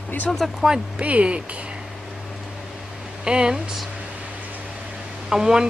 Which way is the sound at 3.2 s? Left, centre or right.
Centre.